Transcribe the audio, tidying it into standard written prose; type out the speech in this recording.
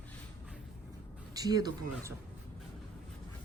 뒤에도 보여줘.